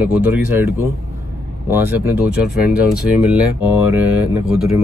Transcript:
नकोदर की साइड को, वहाँ से अपने 2-4 फ्रेंड्स हैं उनसे भी मिलने हैं। और नकोदर में।